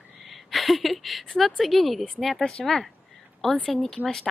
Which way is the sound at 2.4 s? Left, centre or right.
Left.